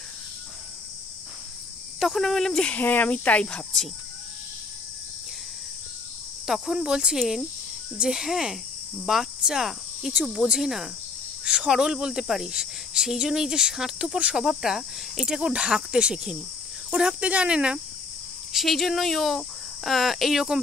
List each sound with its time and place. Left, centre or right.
2.0 s speech: centre
2.7 s speech: left
6.4 s speech: centre
9.0 s cricket: centre
10.2 s speech: centre
18.5 s speech: centre